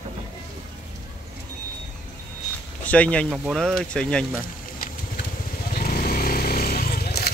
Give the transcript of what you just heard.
ខ្ចីញញបងប្អូនអើយខ្ចីញញបាទ។